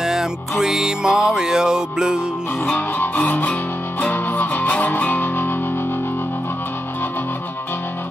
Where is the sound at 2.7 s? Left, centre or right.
Left.